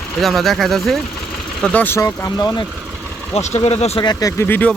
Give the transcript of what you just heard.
এই যে আমরা দেখাইতেছি। তো দর্শক, আমরা অনেক কষ্ট করে দর্শক একটা একটি ভিডিও।